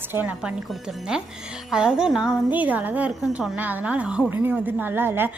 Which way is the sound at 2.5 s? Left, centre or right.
Centre.